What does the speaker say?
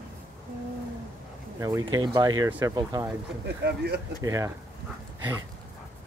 Now we came by here several times. Have you? Yeah. Hey.